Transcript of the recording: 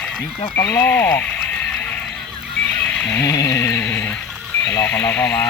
มีเจ้ากระรอก นี่ กระรอกของเราก็มา